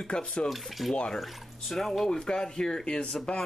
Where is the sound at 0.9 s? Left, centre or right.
Left.